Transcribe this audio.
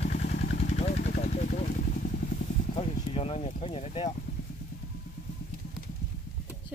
Khawb tsis yog no nyias khawb nyias deb deb.